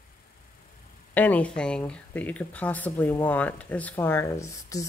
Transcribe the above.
Anything that you could possibly want as far as